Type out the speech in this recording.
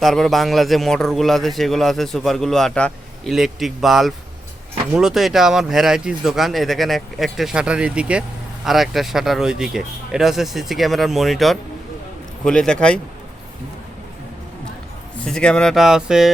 তারপর বাংলা যে মোটরগুলো আছে সেগুলো আছে, সুপারগুলো আটা, ইলেকট্রিক বাল্ব। মূলত এটা আমার ভ্যারাইটিস দোকান। এই দেখেন একটা শাটার এইদিকে আর একটা শাটার ওইদিকে। এটা হচ্ছে সিসি ক্যামেরার মনিটর, খুলে দেখাই। সিসি ক্যামেরাটা আছে।